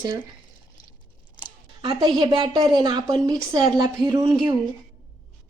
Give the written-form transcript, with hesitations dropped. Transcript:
आता हे बॅटर आहे ना आपण मिक्सरला फिरून घेऊ.